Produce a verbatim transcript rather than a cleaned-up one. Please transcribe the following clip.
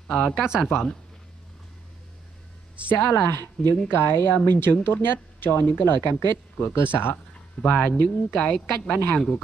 À, các sản phẩm sẽ là những cái minh chứng tốt nhất cho những cái lời cam kết của cơ sở và những cái cách bán hàng của.